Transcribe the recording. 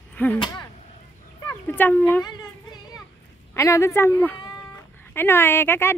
Twb txaj muag. Aib no twb txaj muag. Aib no kab kab.